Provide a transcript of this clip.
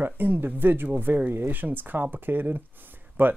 Individual variation. It's complicated, but